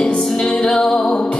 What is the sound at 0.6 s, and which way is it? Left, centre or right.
Music, centre.